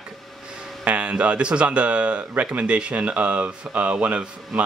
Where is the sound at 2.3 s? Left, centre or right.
Right.